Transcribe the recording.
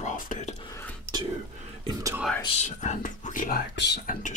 Crafted to entice and relax and to